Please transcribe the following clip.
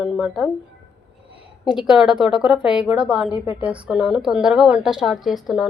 అనమాట. ఇంక ఇక్కడ తోటకూర ఫ్రై కూడా బాండీ పెట్టేసుకున్నాను. తొందరగా వంట స్టార్ట్ చేస్తున్నాను.